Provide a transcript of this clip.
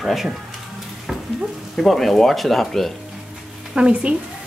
Pressure. You bought me a watch that I have to... Let me see.